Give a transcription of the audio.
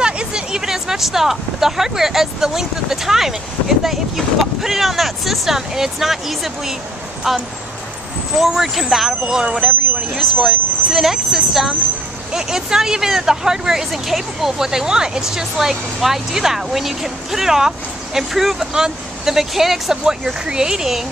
That isn't even as much the hardware as the length of the time. Is that if you put it on that system and it's not easily forward compatible or whatever you want to use for it to the next system, it's not even that the hardware isn't capable of what they want. It's just like, why do that when you can put it off, improve on the mechanics of what you're creating?